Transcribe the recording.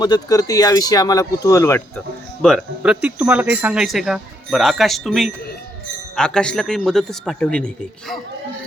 मदत करते याविषयी आम्हाला कुतूहल वाटतं. बरं प्रतीक, तुम्हाला काही सांगायचं आहे का? बरं आकाश, तुम्ही आकाशला काही मदतच पाठवली नाही काही?